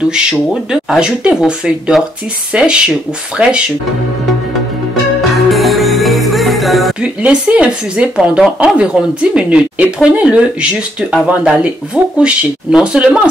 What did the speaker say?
D'eau chaude, ajoutez vos feuilles d'ortie sèches ou fraîches. Puis laissez infuser pendant environ 10 minutes et prenez-le juste avant d'aller vous coucher. Non seulement